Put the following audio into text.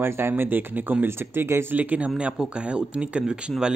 वाले टाइम में देखने को मिल सकती है गाइस। लेकिन हमने आपको कहा है उतनी कन्विक्शन वाली।